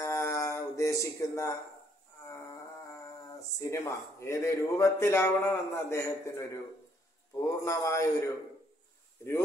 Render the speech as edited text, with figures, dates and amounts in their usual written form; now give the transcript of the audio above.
ഉദ്ദേശിക്കുന്ന സിനിമ ഏത് രൂപത്തിലാവണമെന്ന് അദ്ദേഹത്തിനൊരു പൂർണ്ണമായൊരു.